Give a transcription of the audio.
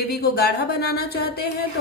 Gravy को गाढ़ा बनाना चाहते हैं तो।